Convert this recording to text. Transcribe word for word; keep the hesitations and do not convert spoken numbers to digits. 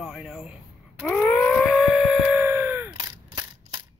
Dino.